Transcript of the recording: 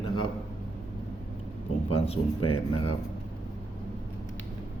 นะครับ ผมฟัน08นะครับ